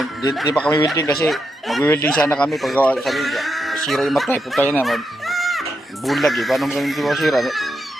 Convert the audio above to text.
Di pa kami welding kasi mag-welding sana kami pag sabi sira yung mata, puta na, bulag eh. Paano mo kami di ba sira?